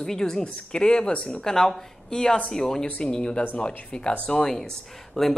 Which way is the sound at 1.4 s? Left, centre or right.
Centre.